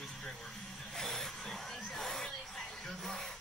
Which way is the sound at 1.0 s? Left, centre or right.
Centre.